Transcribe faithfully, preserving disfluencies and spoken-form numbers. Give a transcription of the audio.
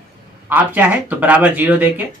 आप चाहे तो बराबर जीरो देके।